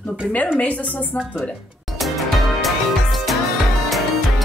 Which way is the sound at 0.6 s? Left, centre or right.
Left.